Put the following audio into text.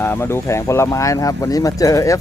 มาดูแผงผลไม้นะครับ วันนี้มาเจอ